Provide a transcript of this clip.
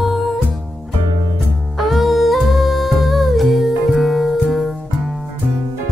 I love you.